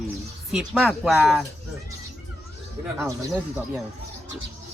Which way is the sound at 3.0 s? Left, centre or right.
Centre.